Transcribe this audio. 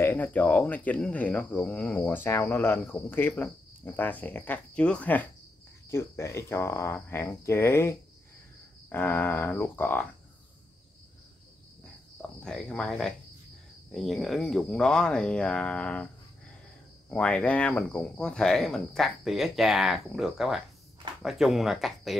Để nó chỗ nó chín thì nó cũng mùa sau nó lên khủng khiếp lắm. Người ta sẽ cắt trước ha, cắt trước để cho hạn chế lúa cọ. Tổng thể cái máy đây thì những ứng dụng đó thì ngoài ra mình cũng có thể mình cắt tỉa trà cũng được các bạn. Nói chung là cắt tỉa.